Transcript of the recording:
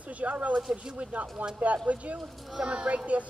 Was your relatives, you would not want that, would you? Someone break their